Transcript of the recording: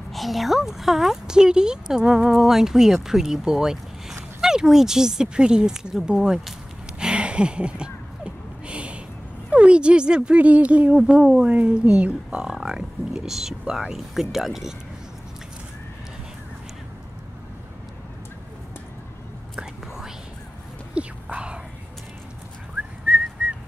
Hello, hi, cutie. Oh, aren't we a pretty boy? Aren't we just the prettiest little boy? We just the prettiest little boy. You are. Yes, you are. You good doggy. Good boy. You are.